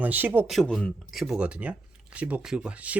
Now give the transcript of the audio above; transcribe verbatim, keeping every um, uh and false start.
십오 큐브, 큐브거든요. 십오 큐브.